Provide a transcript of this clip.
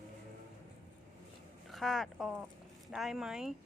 คาดออกได้ไหม